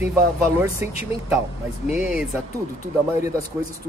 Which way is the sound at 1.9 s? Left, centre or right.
Centre.